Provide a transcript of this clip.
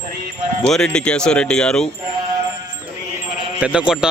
బోరెడ్డి కేశవరెడ్డి గారు, పెద్దకొట్ట.